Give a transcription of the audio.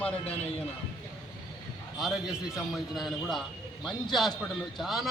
రెడ్డి అనే ఈయన ఆరోగ్యశ్రీకి సంబంధించిన ఆయన కూడా మంచి హాస్పిటల్ చాలా.